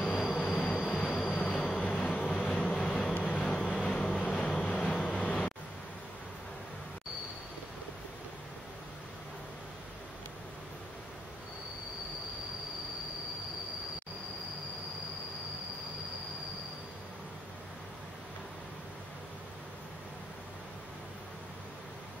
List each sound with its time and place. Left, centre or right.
0.0 s vehicle: left
0.8 s train: left
1.9 s vehicle: left